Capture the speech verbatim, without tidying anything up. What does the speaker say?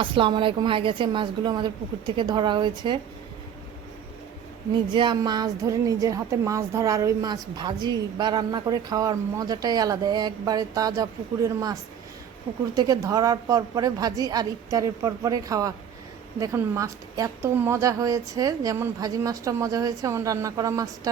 আসসালামু আলাইকুম। হয়ে গেছে মাছগুলো আমাদের পুকুর থেকে ধরা হয়েছে। নিজে মাছ ধরে নিজের হাতে মাছ ধরা আর ওই মাছ ভাজি বা রান্না করে খাওয়ার মজাটাই আলাদা। একবারে তাজা পুকুরের মাছ, পুকুর থেকে ধরার পর পরে ভাজি আর ইফতারের পর পরে খাওয়া। দেখুন মাছ এত মজা হয়েছে, যেমন ভাজি মাছটা মজা হয়েছে, এমন রান্না করা মাছটা।